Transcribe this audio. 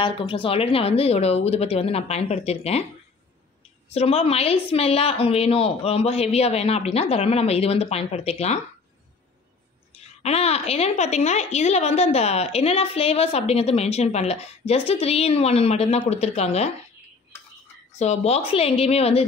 இருக்கும் friends. Already நான் வந்து இதோட ஊதுபத்தி வந்து நான் பயன்படுத்தியிருக்கேன். ஸோ ரொம்ப மைல்ட் ஸ்மெல்லாக வேணும், ரொம்ப ஹெவியாக வேணாம் அப்படின்னா தாராளமாக நம்ம இது வந்து பயன்படுத்திக்கலாம். ஆனால் என்னென்னு பார்த்தீங்கன்னா இதில் வந்து அந்த என்னென்ன ஃப்ளேவர்ஸ் அப்படிங்கிறது மென்ஷன் பண்ணல. ஜஸ்ட்டு 3 in 1 மட்டும்தான் கொடுத்துருக்காங்க. ஸோ பாக்ஸில் எங்கேயுமே வந்து